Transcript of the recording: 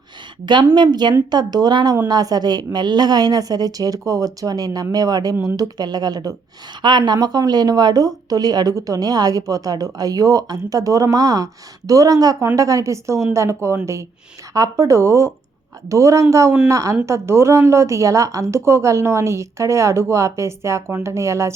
గమ్యం ఎంత దూరాన ఉన్నా సరే మెల్లగా అయినా సరే చేరుకోవచ్చు అని నమ్మేవాడే ముందుకు వెళ్ళగలడు. ఆ నమ్మకం లేనివాడు తొలి అడుగుతోనే ఆగిపోతాడు. అయ్యో అంత దూరమా, దూరంగా కొండ కనిపిస్తూ ఉందనుకోండి, అప్పుడు దూరంగా ఉన్న అంత దూరంలోది ఎలా అందుకోగలను అని ఇక్కడే అడుగు ఆపేస్తే ఆ కొండని ఎలా